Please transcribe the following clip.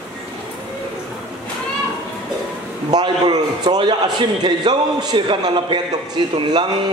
Bible chawi ah a sim thei zosia khan a la phetdok chiat unlang.